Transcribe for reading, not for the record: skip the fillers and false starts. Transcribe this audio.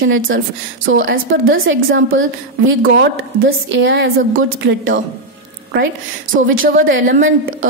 Itself. So as per this example, we got this AI as a good splitter, right? So whichever the element